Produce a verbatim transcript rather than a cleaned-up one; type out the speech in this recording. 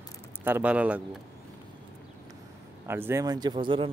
তার ভালো লাগবো। আর যে মানুষে ফজরের।